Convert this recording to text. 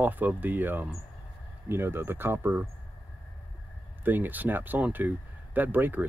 Off of the, you know, the copper thing it snaps onto, that breaker.